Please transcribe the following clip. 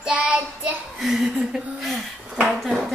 Da, da. Da, da.